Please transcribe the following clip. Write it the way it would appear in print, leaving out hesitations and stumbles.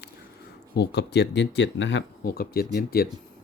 6 กับ 7 เน้น 7 นะครับ 6 กับ 7 เน้น 7